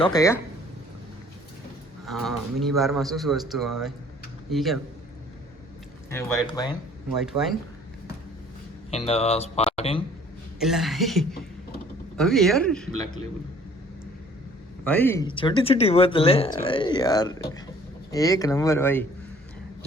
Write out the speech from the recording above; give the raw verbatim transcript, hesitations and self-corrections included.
Okay, હા, mini બારમાં શું શું વસ્તુ આવે? એ કેમ? White wine. White wine. And uh, sparkling. એટલે अभी यार. Black label. भाई, छोटी छोटी बोतल है। अरे यार, एक नंबर भाई.